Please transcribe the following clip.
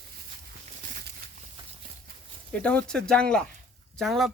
এটা হচ্ছে জাংলা, জাংলা।